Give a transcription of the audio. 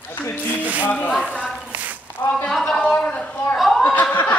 I say cheese and hot dog. Oh, 'cause it's all over the floor. Oh!